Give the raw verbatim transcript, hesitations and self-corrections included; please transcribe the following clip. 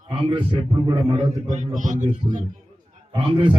కాంగ్రెస్ ఎప్పుడు కూడా మడవ తిప్పకుండా పనిచేస్తుంది. కాంగ్రెస్.